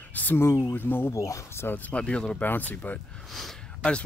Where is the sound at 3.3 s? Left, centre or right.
Centre.